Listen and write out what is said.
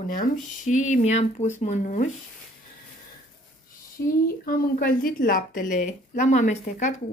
Și mi-am pus mânuși și am încălzit laptele. L-am amestecat cu